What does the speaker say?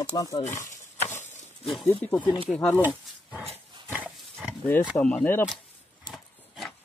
Planta de cítrico tienen que dejarlo de esta manera.